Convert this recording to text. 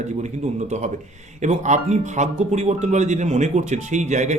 জীবনে কিন্তু উন্নত হবে এবং আপনি ভাগ্য পরিবর্তন বলে যেটা মনে করছেন সেই জায়গায়।